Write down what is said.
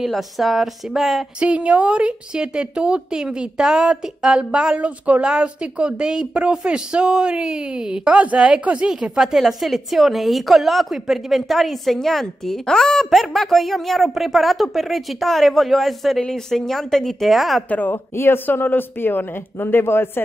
Rilassarsi. Beh, signori, siete tutti invitati al ballo scolastico dei professori. Cosa? È così che fate la selezione, i colloqui per diventare insegnanti? Ah, perbacco, io mi ero preparato per recitare, voglio essere l'insegnante di teatro. Io sono lo spione, non devo essere